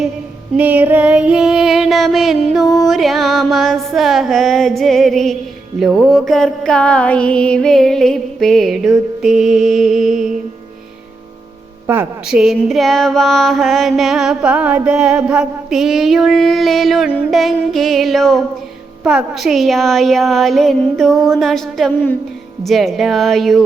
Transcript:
നിറയേണമെന്നു രാമസഹചരി ലോകർക്കായി വെളിപ്പെടുത്തി. പക്ഷീന്ദ്രവാഹന പാദഭക്തിയുള്ളിലുണ്ടെങ്കിലോ പക്ഷിയായാലെന്തു നഷ്ടം ജടായു.